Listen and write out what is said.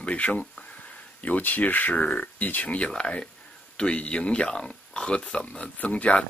卫生，尤其是疫情以来，对营养和怎么增加。